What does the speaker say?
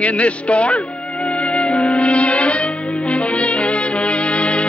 In this store?